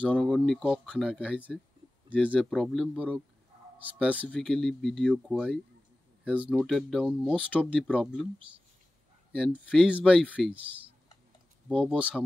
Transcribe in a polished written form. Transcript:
Jonogonni kok khna kahai je je problem borok specifically BDO Khowai has noted down most of the problems and phase by phase bo bo.